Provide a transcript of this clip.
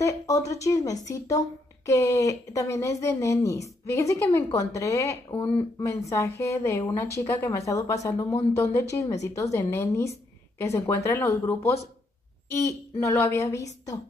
Otro chismecito que también es de nenis. Fíjense que me encontré un mensaje de una chica que me ha estado pasando un montón de chismecitos de nenis que se encuentran en los grupos y no lo había visto.